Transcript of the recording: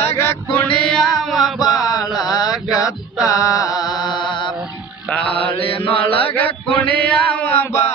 ಕುಣಿಯವ ಬಾಳ ಗತ್ತ, ತಾಳಿನೊಳಗ ಕುಣಿಯವ.